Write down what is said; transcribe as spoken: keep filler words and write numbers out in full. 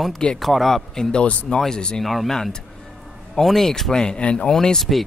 Don't get caught up in those noises in our mind. Only explain and only speak.